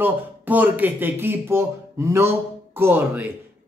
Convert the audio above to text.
Porque este equipo no corre.